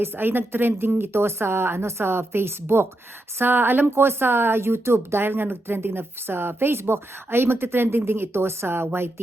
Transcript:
Ay nagtrending ito sa Facebook. Sa alam ko sa YouTube, dahil nga nagtrending na sa Facebook, ay magte-trending din ito sa YT.